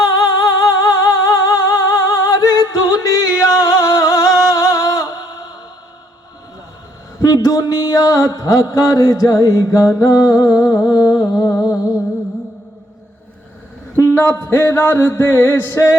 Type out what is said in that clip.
দুনিয়া, দুনিয়া থাকার জায়গা না, না ফেরার দেশে।